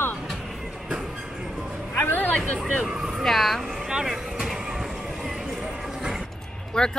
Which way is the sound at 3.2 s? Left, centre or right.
Centre.